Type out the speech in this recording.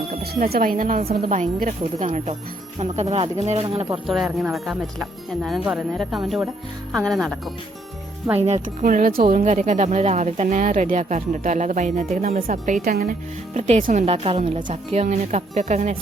പക്ഷേ എന്താ വെച്ചാൽ വൈകുന്നേരം ആവുന്ന സമയത്ത് ഭയങ്കര കൊതുകാണ് കേട്ടോ. നമുക്കത് അധികം നേരം അങ്ങനെ പുറത്തൂടെ ഇറങ്ങി നടക്കാൻ പറ്റില്ല. എന്നാലും കുറേ നേരമൊക്കെ അവന്റെ കൂടെ അങ്ങനെ നടക്കും. വൈകുന്നേരത്തേക്കുള്ള ചോറും കാര്യമൊക്കെ നമ്മൾ രാവിലെ തന്നെ റെഡിയാക്കാറുണ്ട് കേട്ടോ. അല്ലാതെ വൈകുന്നേരത്തേക്ക് നമ്മൾ സെപ്പറേറ്റ് അങ്ങനെ പ്രത്യേകിച്ചൊന്നും ഉണ്ടാക്കാറൊന്നുമില്ല. ചക്കയോ അങ്ങനെ കപ്പയൊക്കെ അങ്ങനെ.